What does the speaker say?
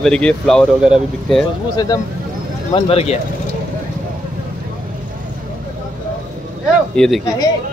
देखिए फ्लावर वगैरह भी बिकते हैं। खुशबू से एकदम मन भर गया। ये देखिए।